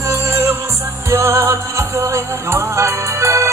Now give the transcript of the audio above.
มสัญญาที่เคยให้ไว้